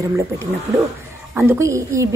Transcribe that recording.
పెట్టినప్పుడు. అందుకు ఈ